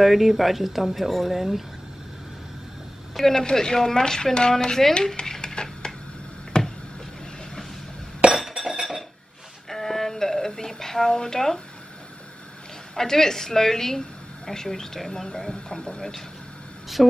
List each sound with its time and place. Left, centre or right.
0.0 s speech: centre
3.2 s a woman's voice: centre
5.1 s a sound: centre
6.5 s tick-tock: centre
8.4 s clink: centre
9.7 s a sound: centre
12.9 s a woman's voice: centre
17.0 s speech: centre